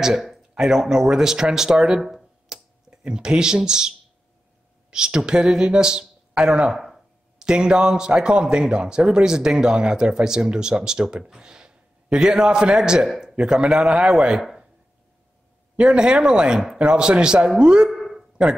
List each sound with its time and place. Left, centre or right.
0.0 s speech: centre
2.0 s speech: centre
2.5 s tick-tock: centre
3.0 s speech: centre
4.9 s speech: centre
6.7 s a sound: centre
7.3 s speech: centre
13.1 s a sound: centre
13.4 s speech: centre
15.7 s speech: centre
17.8 s a sound: centre